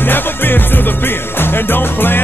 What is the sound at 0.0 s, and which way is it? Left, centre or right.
Music, left.